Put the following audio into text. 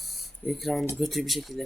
Ekran kötü bir şekilde.